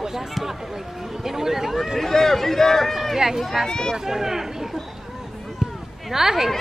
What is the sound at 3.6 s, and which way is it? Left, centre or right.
Speech, left.